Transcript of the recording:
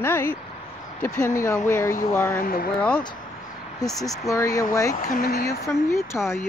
Night, depending on where you are in the world. This is Gloria White coming to you from Utah,